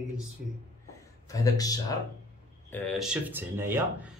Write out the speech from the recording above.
جلست فيه. في هذاك الشهر شفت هنايا.